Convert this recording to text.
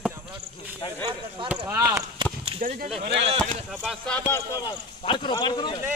पार करो, पार करो।